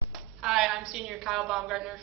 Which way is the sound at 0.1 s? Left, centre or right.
Centre.